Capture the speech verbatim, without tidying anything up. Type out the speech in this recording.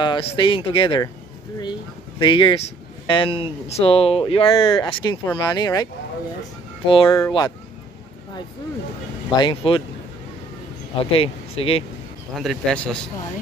Uh, staying together? Three. Three years. And so you are asking for money, right? Yes. For what? Buy food. Buying food. Okay, sige. two hundred pesos. Fine.